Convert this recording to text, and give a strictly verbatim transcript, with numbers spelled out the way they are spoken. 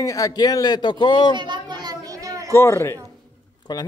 ¿A quién le tocó? Corre. Con las